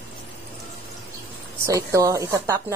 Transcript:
So ito, itatap na.